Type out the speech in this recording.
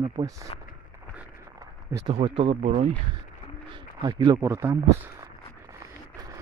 Bueno, pues esto fue todo por hoy. Aquí lo cortamos.